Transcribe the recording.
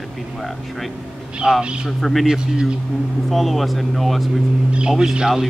At Bean Ash, right? For many of you who follow us and know us, we've always valued